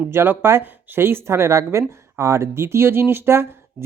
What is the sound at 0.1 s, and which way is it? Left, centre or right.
Speech, right.